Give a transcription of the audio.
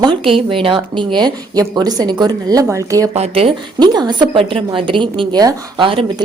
வாழ்க்கையே வேணாம். நீங்க என் புருஷனுக்கு ஒரு நல்ல வாழ்க்கையை பார்த்து நீங்க ஆசைப்படுற மாதிரி நீங்க ஆரம்பத்துல.